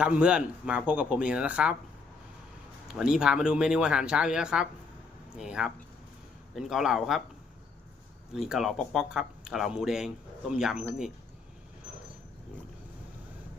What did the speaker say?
ครับเพื่อนมาพบกับผมอีกแล้วนะครับ วันนี้พามาดูเมนูอาหารเช้าอีกแล้วครับ นี่ครับ เป็นเกาเหลาครับ นี่เกาเหลาป๊อกๆครับเกาเหลาหมูแดงต้มยำครับนี่